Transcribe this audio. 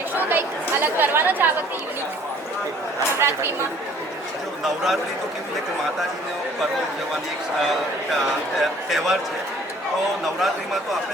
શું કંઈક અલગ કરવાનો છે આ વખતે યુનિક નવરાત્રીમાં? જો, નવરાત્રિ તો કેવું છે કે માતાજીનો પર્વ ઉજવવાની એક તહેવાર છે, તો નવરાત્રિમાં તો આપણે.